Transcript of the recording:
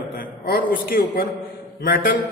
जाता है और उसके ऊपर मेटल।